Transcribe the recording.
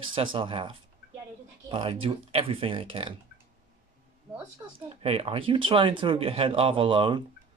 Success I'll have. But I do everything I can. Hey, are you trying to head off alone?